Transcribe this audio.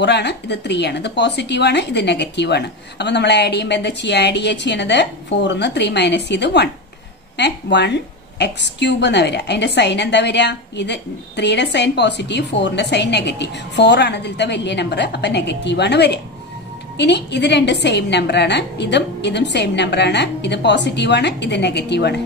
ആണ്, ഇത് 3 ആണ്. ഇത് പോസിറ്റീവ് ആണ്, ഇത് നെഗറ്റീവ് ആണ്. അപ്പൊ നമ്മൾ ആഡ് ചെയ്യുമ്പോൾ എന്താ ചെയ്യുക? ആഡ് ചെയ്യുക ചെയ്യണത് 4 3 മൈനസ് ചെയ്ത് 1, 1 എക്സ് ക്യൂബ് എന്നാ വരിക. അതിന്റെ സൈൻ എന്താ വരിക? ഇത് 3യുടെ സൈൻ പോസിറ്റീവ്, 4ന്റെ സൈൻ നെഗറ്റീവ്. 4 ആണ് ഇതിലത്തെ വലിയ നമ്പർ, അപ്പൊ നെഗറ്റീവ് ആണ് വരിക. ഇനി ഇത് രണ്ട് സെയിം നമ്പറാണ്, ഇതും ഇതും സെയിം നമ്പറാണ്. ഇത് പോസിറ്റീവ് ആണ്, ഇത് നെഗറ്റീവ് ആണ്.